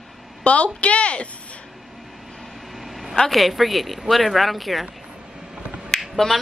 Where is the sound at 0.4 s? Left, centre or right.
Left.